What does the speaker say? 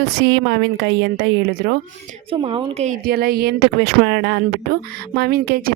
ಸಿಹಿ ಮಾವಿನಕಾಯಿ ಅಂತ ಹೇಳಿದ್ರು. ಸೊ ಮಾವಿನಕಾಯಿ ಇದೆಯಲ್ಲ, ಏಂತಕ್ಕೆ ವೇಸ್ಟ್ ಮಾಡೋಣ ಅಂದ್ಬಿಟ್ಟು ಮಾವಿನಕಾಯಿ.